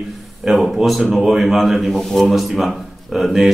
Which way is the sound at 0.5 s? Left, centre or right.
Centre.